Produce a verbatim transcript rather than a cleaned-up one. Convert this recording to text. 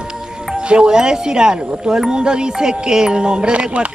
Te voy a decir algo. Todo el mundo dice que el nombre de